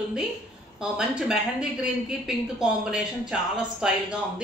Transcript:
ఉంది. మంచి మెహందీ గ్రీన్కి పింక్ కాంబినేషన్ చాలా స్టైల్గా ఉంది.